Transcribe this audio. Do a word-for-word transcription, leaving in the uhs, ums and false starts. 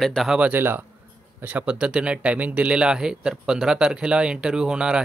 दहा वाजेला अशा पद्धतीने टायमिंग दिलेला आहे. तर पंधरा तारखेला इंटरव्ह्यू होणार आहे.